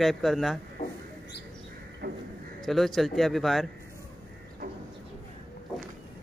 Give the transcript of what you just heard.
करना। चलो चलते हैं अभी बाहर।